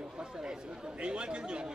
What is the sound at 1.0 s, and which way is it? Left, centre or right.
Speech, right.